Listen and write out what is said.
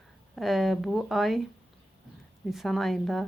Bu ay Nisan ayında.